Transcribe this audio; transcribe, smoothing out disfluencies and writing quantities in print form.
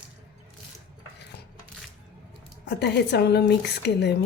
आता हे चांगलं मिक्स केलं आहे मी.